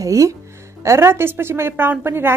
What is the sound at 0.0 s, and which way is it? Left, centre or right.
Speech, right.